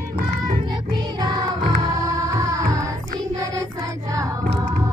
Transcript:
मांग फिरावा, सिंगर सजावा।